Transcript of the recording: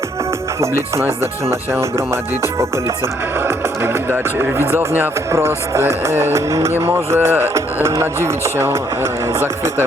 Publiczność zaczyna się gromadzić w okolicy. Jak widać, widownia wprost nie może nadziwić się zachwytem.